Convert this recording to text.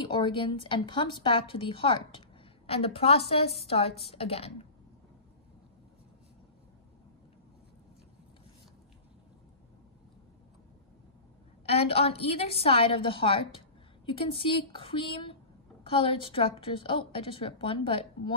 Organs and pumps back to the heart, and the process starts again. And on either side of the heart, you can see cream colored structures. Oh, I just ripped one, but